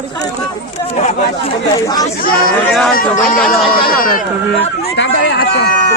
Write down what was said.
बघा, जोगन दादा बघू शकताय तुम्ही.